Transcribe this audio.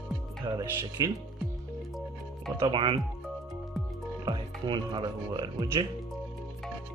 بهذا الشكل، وطبعا راح يكون هذا هو الوجه.